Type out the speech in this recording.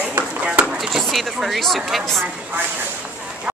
Did you see the furry suitcase?